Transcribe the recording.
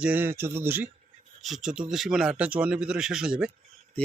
যে চতুর্দশী, চতুর্দশী মানে 8:54-র ভিতরে শেষ হয়ে যাবে।